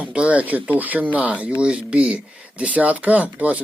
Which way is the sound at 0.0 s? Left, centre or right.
Right.